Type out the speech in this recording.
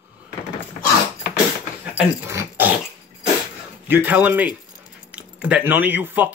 And you're telling me that none of you fucking